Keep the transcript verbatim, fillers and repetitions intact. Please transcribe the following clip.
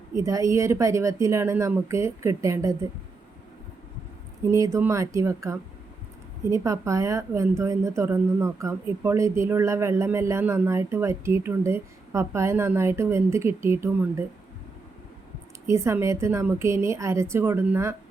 ഇതാ ഈ ഒരു പരുവത്തിലാണ് നമുക്ക് കിട്ടേണ്ടത്. ഇനി ഇതും മാറ്റി വെക്കാം. ഇനി പപ്പായ വെന്തോ എന്ന് തുറന്നു നോക്കാം. ഇപ്പോൾ ഇതിലുള്ള വെള്ളമെല്ലാം നന്നായിട്ട് വറ്റിയിട്ടുണ്ട്. പപ്പായ നന്നായിട്ട് വെന്ത് കിട്ടിയിട്ടുമുണ്ട്. ഈ സമയത്ത് നമുക്ക് ഇനി അരച്ചു കൊടുന്ന.